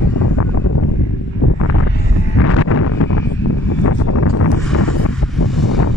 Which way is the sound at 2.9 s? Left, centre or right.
Left.